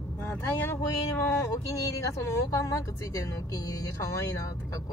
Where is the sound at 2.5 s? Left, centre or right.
Left.